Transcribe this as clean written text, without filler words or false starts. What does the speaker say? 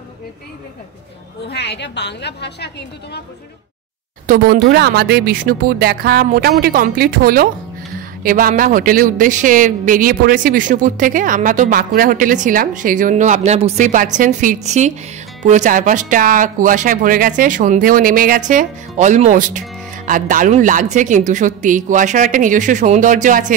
ও হ্যাঁ, এটা বাংলা ভাষা কিন্তু তোমার প্রচন্ড। তো বন্ধুরা, আমাদের বিষ্ণুপুর দেখা মোটামুটি কমপ্লিট হলো। এবার আমরা হোটেলের উদ্দেশ্যে বেরিয়ে পড়েছি বিষ্ণুপুর থেকে। আমরা তো বাঁকুড়া হোটেলে ছিলাম, সেই জন্য আপনারা বুঝতেই পারছেন ফিরছি। পুরো চারপাশটা কুয়াশায় ভরে গেছে, সন্ধেও নেমে গেছে অলমোস্ট। আর দারুণ লাগছে কিন্তু সত্যি, এই কুয়াশার একটা নিজস্ব সৌন্দর্য আছে।